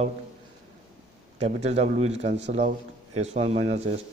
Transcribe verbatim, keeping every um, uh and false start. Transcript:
Out, capital W will cancel out, S one minus S.